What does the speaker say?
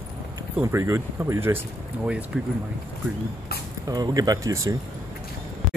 Feeling pretty good. How about you, Jason? Oh yeah, it's pretty good, mate. Pretty good. We'll get back to you soon.